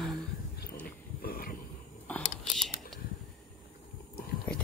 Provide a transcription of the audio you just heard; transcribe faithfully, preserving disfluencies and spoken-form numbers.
Um, On the bottom. Oh, shit. Right.